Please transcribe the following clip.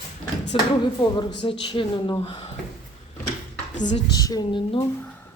Це другий поверх, зачинено. Зачинено.